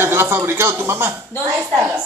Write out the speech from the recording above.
Te la ha fabricado tu mamá. ¿Dónde está?